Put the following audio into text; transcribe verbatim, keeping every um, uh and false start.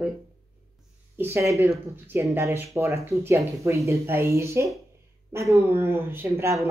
E sarebbero potuti andare a scuola tutti, anche quelli del paese, ma non sembravano.